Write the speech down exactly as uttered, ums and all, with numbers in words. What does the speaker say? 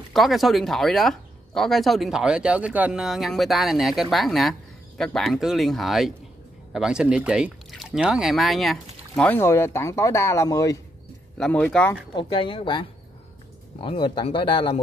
Có cái số điện thoại đó, có cái số điện thoại ở cho cái kênh Ngân Beta này nè, kênh bán nè. Các bạn cứ liên hệ, các bạn xin địa chỉ. Nhớ ngày mai nha. Mỗi người tặng tối đa là mười, là mười con. Ok nha các bạn. Mỗi người tặng tối đa là mười.